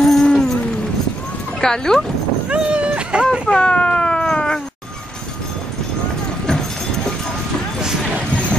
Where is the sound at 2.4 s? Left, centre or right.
Centre.